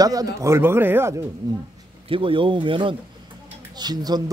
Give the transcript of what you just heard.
아주 버글버글해요, 아주. 그리고 여우면은 신선도.